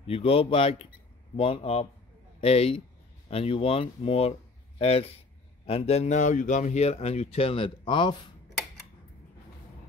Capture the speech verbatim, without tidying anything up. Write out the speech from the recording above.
You go back one up, A, and you want more S, and then now you come here and you turn it off.